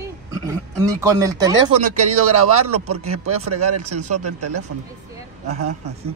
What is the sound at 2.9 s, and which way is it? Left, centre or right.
Speech, right.